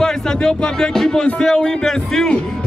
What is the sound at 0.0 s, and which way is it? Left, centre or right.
Speech, centre.